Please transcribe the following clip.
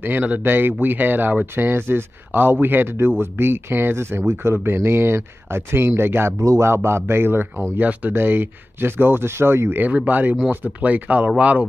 The end of the day, we had our chances. All we had to do was beat Kansas, and we could have been in. A team that got blew out by Baylor on yesterday. Just goes to show you, everybody wants to play Colorado.